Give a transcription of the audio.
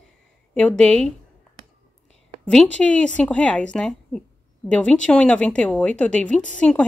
Eu dei R$ 25, né? Deu R$ 21,98, eu dei R$ 25.